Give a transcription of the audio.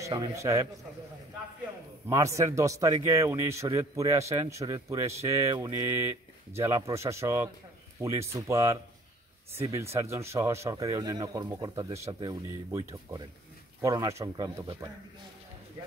শামীম সাহেব মার্চের 10 তারিখে উনি শরীয়তপুরে আসেন। শরীয়তপুরে এসে উনি জেলা প্রশাসক, police super, civil surgeon সহ সরকারি অন্যান্য কর্মকর্তাদের সাথে উনি বৈঠক করেন করোনা সংক্রান্ত ব্যাপারে।